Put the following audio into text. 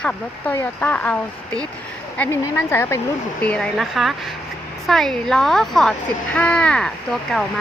ขับรถ Toyota Altis แอดมินไม่มั่นใจว่าเป็นรุ่นของปีอะไรนะคะ ใส่ล้อขอบ 15 ตัวเก่ามา